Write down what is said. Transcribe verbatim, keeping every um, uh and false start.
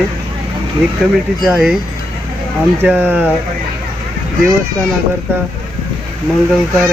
एक कमिटीचं आहे. आमच्या देवस्थानाकरता मंगलकार.